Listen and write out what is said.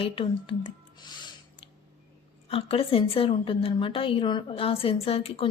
Light ఉంటుంది. అక్కడ censor ఉంటుందన్నమాట. ఆ సెన్సార్కి.